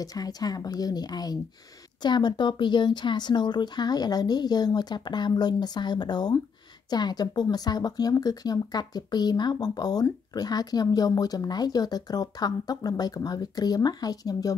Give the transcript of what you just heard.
ឆាយឆារបស់យើងនេះឯង។ ចាបន្ទាប់ពីយើងឆាស្នូលរួចហើយ ឥឡូវនេះយើងមកចាប់ផ្ដើមលញម្សៅម្ដង។ ចាចំពោះម្សៅរបស់ខ្ញុំគឺខ្ញុំកាត់ជាពីរមកបងប្អូន រួចហើយខ្ញុំយកមួយចំណែកយកទៅគ្របថង់ទុកដើម្បីកុំឲ្យវាក្រៀម ហើយខ្ញុំយក